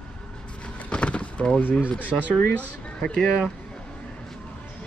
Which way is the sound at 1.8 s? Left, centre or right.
Left.